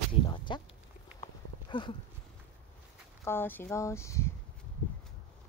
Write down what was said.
ジローちゃん。ゴシゴシ。